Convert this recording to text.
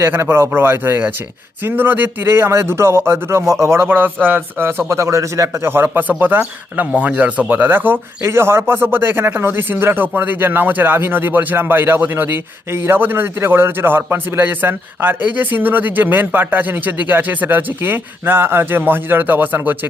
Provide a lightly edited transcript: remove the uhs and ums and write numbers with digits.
এখানে প্রবাহিত হয়ে গেছে। সিন্ধু নদীর তীরেই আমাদের দুটো দুটো বড় বড় সভ্যতা গড়ে উঠেছিল, একটা হচ্ছে হরপ্পা সভ্যতা, একটা মহেঞ্জোদারো সভ্যতা। দেখো এই যে হরপ্পা সভ্যতা, এখানে একটা নদী, সিন্ধুর একটা উপনদী যার নাম হচ্ছে রাভি নদী বলছিলাম, বা ইরাবতী নদী। এই ইরাবতী নদীর তীরে গড়ে উঠেছিল হরপ্পান সিভিলাইজেশন। আর এই যে সিন্ধু নদীর যে মেন পার্টটা আছে নিচের দিকে আছে, সেটা হচ্ছে কি না যে মহেঞ্জোদারোতে অবস্থান করছে।